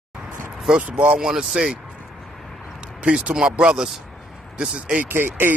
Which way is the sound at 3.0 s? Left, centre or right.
Right.